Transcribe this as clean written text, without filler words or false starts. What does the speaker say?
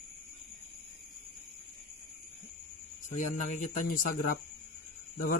So yan, nakikita nyo sa graph. The